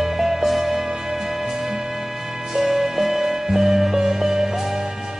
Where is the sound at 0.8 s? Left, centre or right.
Centre.